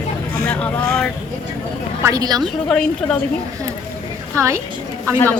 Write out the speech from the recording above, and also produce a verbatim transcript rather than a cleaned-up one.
আমরা আবার পাড়ি দিলাম। শুরু করো, ইন্ট্রো দাও দেখি। হাই, আমি মামু।